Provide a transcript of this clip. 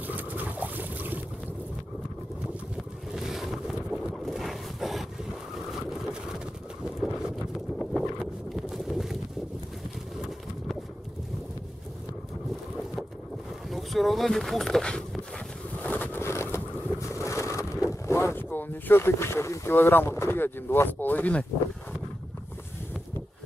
Но все равно не пусто. Парочка, он ничего таких, 1 килограмм 3, 1, 2,5.